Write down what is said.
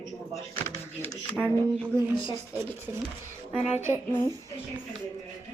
Yani bugün nişastayı bitirdim. Merak etmeyin.